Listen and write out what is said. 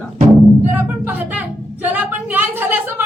तर आपण पाहताय, ज्याला आपण न्याय झाला असं.